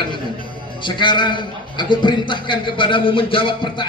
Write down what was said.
Sekarang aku perintahkan kepadamu menjawab pertanyaan.